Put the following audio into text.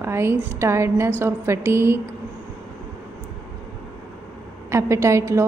Eyes, tiredness or fatigue, appetite loss.